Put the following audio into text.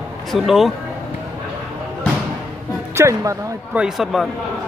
ស៊ូដូចេញបាទហើយ ប្រៃសុតបាទ។